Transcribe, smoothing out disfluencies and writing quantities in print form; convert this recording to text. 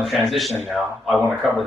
Transitioning now. I want to cover